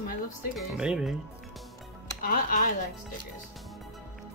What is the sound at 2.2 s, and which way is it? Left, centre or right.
Speech, left.